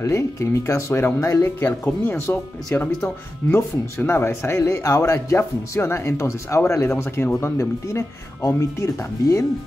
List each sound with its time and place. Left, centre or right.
0.0 s speech: left